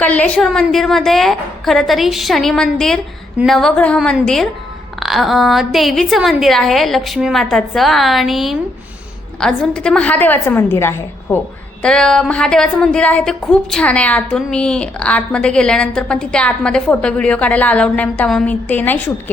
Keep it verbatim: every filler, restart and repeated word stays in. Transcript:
कल्लेश्वर मंदिरमध्ये खरं तरी शनी मंदिर, नवग्रह मंदिर, अ, देवीचं मंदिर आहे लक्ष्मी माताचं आणि अजून तिथे महादेवाचं मंदिर आहे. हो, तर महादेवाचं मंदिर आहे ते खूप छान आहे आतून. मी आतमध्ये गेल्यानंतर पण तिथे आतमध्ये फोटो व्हिडिओ काढायला अलाउड नाही, त्यामुळे मी ते नाही शूट केलं.